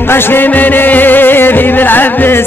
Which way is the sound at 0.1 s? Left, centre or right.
Left.